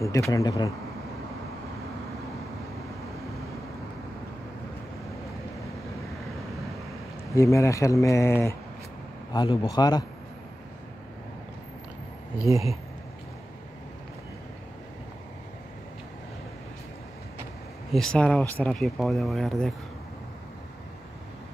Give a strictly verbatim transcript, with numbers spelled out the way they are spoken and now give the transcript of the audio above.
Different different. ये मेरा ख्याल में आलू बुखारा ये है। ये सारा उस तरफ ये पौधे वगैरह देखो।